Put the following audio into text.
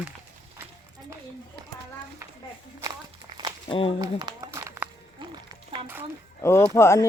อันนี้อินทผลัมแบบกินสด อืม สามต้น โอ้เพราะอันนี้